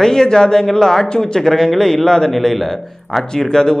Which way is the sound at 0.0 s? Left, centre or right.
Centre.